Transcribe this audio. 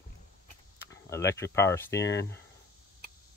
Electric power steering.